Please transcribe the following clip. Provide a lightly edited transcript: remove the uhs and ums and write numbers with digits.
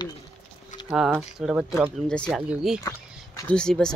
हाँ थोड़ा बहुत प्रॉब्लम जैसी आ गई होगी, दूसरी बस।